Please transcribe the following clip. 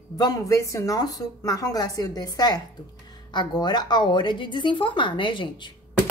Vamos ver se o nosso marrom glacê deu certo? Agora a hora de desenformar, né, gente?